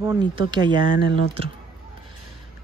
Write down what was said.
Bonito que allá en el otro.